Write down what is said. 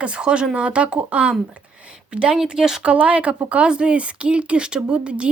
Схожа на атаку Амбер. Під Енід є шкала, яка показує, скільки ще буде діяти.